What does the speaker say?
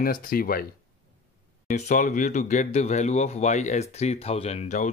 Minus 3y. You solve here to get the value of y as 3000.